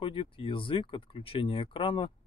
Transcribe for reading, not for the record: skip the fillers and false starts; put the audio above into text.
Язык, отключение экрана.